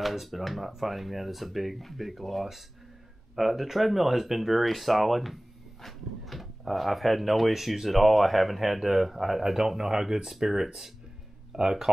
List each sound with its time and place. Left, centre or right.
0.0 s speech: centre; by 11.9 s right